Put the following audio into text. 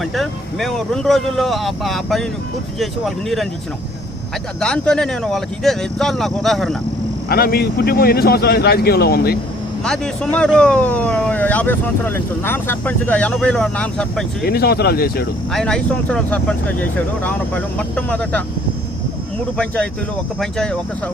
అంటే మేము 2 రోజుల్లో ఆ పనిని పూర్తి చేసి వాళ్ళకి నీరు అందించినాం. అయితే దాంతోనే నేను వాళ్ళకి ఇదే ఎగ్జాల్ నాకు ఉదాహరణ. అన్న, మీ కుటుంబం ఎన్ని సంవత్సరాల నుంచి రాజకీయంలో ఉంది? మాది సుమారు 50 సంవత్సరాల నుంచి. నాన్న సర్పంచ్గా 80లో నాన్న సర్పంచ్. ఎన్ని సంవత్సరాలు చేశాడు? ఆయన 5 సంవత్సరాలు సర్పంచ్గా చేశాడు. రావణపాలెం మొట్టమొదట 3 పంచాయతీలు, ఒక పంచాయతీ, ఒక